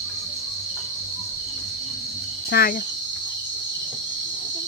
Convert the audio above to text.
Xa chứ.